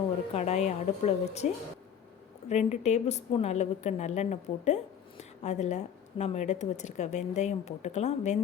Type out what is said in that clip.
ஒரு கடாயை அடுப்பில் வச்சு 2 டேபிள் ஸ்பூன் அளவுக்கு நல்லெண்ணெய் போட்டு அதில் நம்ம எடுத்து வச்சுருக்க வெந்தயம் போட்டுக்கலாம்.